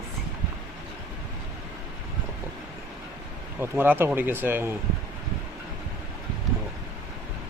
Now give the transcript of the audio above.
ও, তোমার হাতে পড়ে গেছে, হ্যাঁ।